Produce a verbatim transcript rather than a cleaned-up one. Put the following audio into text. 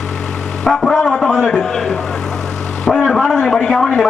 புராணம் மொத்தம் பதினெட்டு பதினெட்டு புராணத்தை நீ படிக்காம நீ.